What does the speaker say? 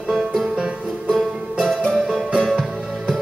(no speech)